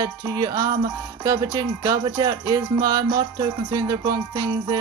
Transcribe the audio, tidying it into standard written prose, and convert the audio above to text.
To your armor. Garbage in, garbage out is my motto. Consume the wrong things.